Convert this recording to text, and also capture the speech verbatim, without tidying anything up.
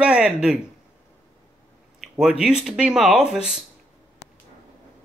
I had to do. What used to be my office.